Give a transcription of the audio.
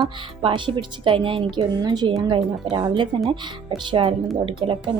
വാശി പിടിച്ച് കഴിഞ്ഞാൽ എനിക്കൊന്നും ചെയ്യാൻ കഴിയില്ല. അപ്പോൾ രാവിലെ തന്നെ അടിച്ചു വാരലും തുടയ്ക്കലൊക്കെ.